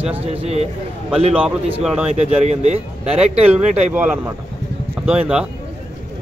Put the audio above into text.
చేసి మళ్ళీ లోపల తీసుకువెళ్ళడం అయితే జరిగింది. డైరెక్ట్ ఎలిమినేట్ అయిపోవాలన్నమాట, అర్థమైందా?